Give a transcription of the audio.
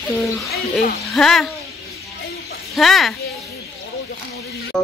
তো এই হ্যাঁ হ্যাঁ।